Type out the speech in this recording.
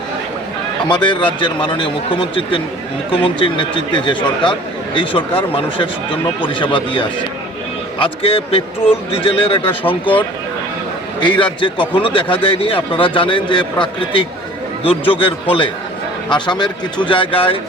আমাদের রাজ্যের মাননীয় মুখ্যমন্ত্রীর নেতৃত্বে যে সরকার, এই সরকার মানুষের জন্য পরিষেবা দিয়ে আসছে। আজকে পেট্রোল ডিজেলের একটা সংকট এই রাজ্যে কখনো দেখা দেয়নি। আপনারা জানেন যে প্রাকৃতিক দুর্যোগের ফলে আসামের কিছু জায়গায়।